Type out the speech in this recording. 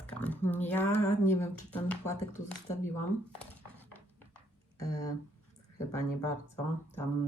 Ja nie wiem, czy ten płatek tu zostawiłam. Chyba nie bardzo. Tam.